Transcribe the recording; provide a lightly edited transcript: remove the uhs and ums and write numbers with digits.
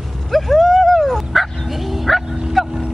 Woohoo! Ready? Go.